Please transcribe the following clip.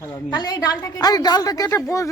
তাহলে এই ডালটা কেটে আরে ডালটা কেটে।